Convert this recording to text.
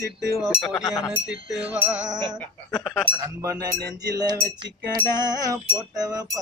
திட்டுவா பொடியான திட்டுவா, நண்பனை நெஞ்சில வச்சுக்கடா போட்டவ.